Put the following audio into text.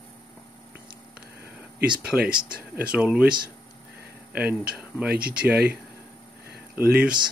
is placed as always, and my GTI lives.